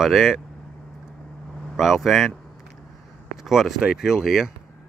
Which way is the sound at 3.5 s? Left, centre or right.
Centre.